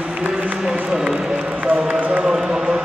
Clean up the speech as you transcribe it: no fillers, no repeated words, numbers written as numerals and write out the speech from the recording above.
Dziękujemy sponsorom za okazaną pomoc.